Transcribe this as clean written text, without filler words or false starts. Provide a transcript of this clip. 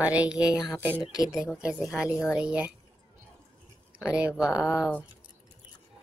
अरे ये यहाँ पे मिट्टी देखो कैसे खाली हो रही है। अरे वाह।